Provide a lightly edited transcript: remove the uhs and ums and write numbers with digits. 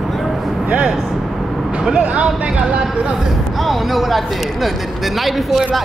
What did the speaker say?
Yes. But look, I don't think I locked it up. I don't know what I did. Look, the night before it locked.